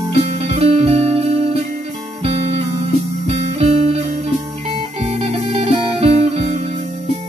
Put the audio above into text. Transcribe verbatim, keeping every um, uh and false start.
(no speech)